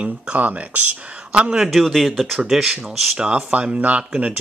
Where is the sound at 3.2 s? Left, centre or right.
Centre.